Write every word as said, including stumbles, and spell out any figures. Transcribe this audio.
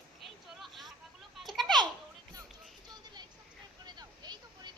এই চলো টাকাগুলো ঠিক আছে। দৌড়ে দাও, জলদি জলদি লাইক সাবস্ক্রাইব করে দাও। এই তো করে।